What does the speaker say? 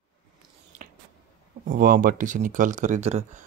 वहाँ भट्टी से निकाल कर इधर।